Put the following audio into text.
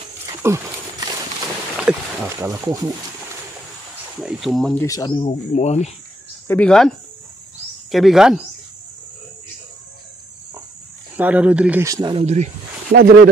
Eh, akala ko naituman guys, ano mo ani. Kaibigan? Kaibigan? Naa daw diri guys, naa daw diri. Naa diri.